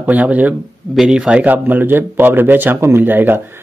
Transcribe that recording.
आपको यहाँ पर जो वेरीफाई का मतलब जो पावर बैच आपको मिल जाएगा।